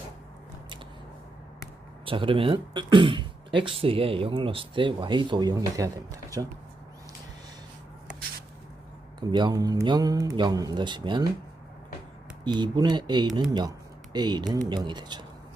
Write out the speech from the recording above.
자, 그러면 x에 0을 넣었을 때 y도 0이 돼야 됩니다. 그죠? 그럼 0, 0, 0 넣으시면 2분의 a는 0, a는 0이 되죠.